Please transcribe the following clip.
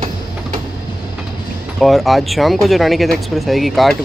और आज शाम को जो रानीखेत एक्सप्रेस आएगी काट।